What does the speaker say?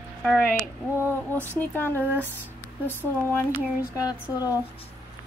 Alright, we'll sneak onto this little one here. He's got its little